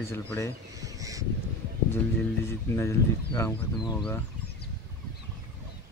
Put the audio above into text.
चल पड़े जल्दी जल्दी, जितना जल्दी काम ख़त्म होगा।